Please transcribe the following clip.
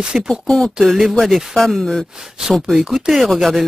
C'est pour compte, les voix des femmes sont peu écoutées. Regardez.